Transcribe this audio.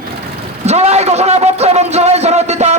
জুলাই ঘোষণাপত্র এবং জুলাই সনদ দিতে হবে।